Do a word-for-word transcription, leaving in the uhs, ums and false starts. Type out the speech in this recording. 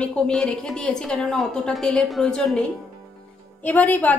আমি কমিয়ে রেখে দিয়েছি, কেননা অতটা তেলের প্রয়োজন নেই। এবার এই